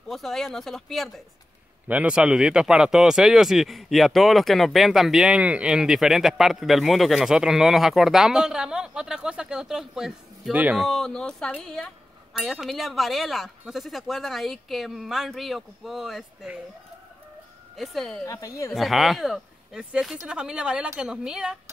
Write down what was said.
Esposo de ella, no se los pierdes. Bueno, saluditos para todos ellos y a todos los que nos ven también en diferentes partes del mundo que nosotros no nos acordamos. Don Ramón, otra cosa que nosotros, pues, yo no sabía, ahí la familia Varela, no sé si se acuerdan ahí que Manri ocupó ese apellido. Ese apellido. Sí existe una familia Varela que nos mira.